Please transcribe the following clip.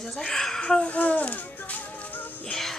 Just like, yeah.